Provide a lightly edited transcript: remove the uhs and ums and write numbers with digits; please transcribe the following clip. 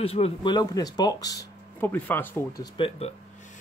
We'll open this box, probably fast forward this bit, but.